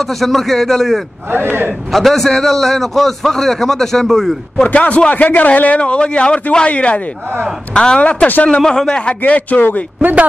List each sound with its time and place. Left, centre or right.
0.0 s a man's voice: centre
1.3 s speech: right
1.9 s a man's voice: centre
4.7 s a man's voice: left
5.1 s a man's voice: left; by 9.1 s centre
9.2 s a man's voice: left